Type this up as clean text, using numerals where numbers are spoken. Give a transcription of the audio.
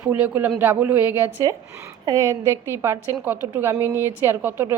ফুলে করলাম ডাবল হয়ে গেছে। দেখতেই পারছেন কতটুকু আমি নিয়েছি আর কতটুকু।